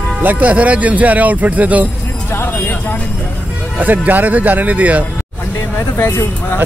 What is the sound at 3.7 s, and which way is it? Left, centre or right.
Speech, right.